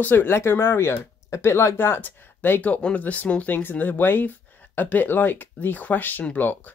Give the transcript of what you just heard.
Also, Lego Mario, a bit like that. They got one of the small things in the wave, a bit like the question block.